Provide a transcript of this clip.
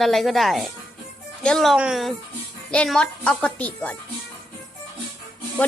อะไรก็ได้ เดี๋ยวลอง เล่น mod อคติก่อน